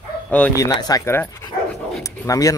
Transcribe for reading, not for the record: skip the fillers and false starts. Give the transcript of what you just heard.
Nhìn lại sạch rồi đấy. Nằm yên.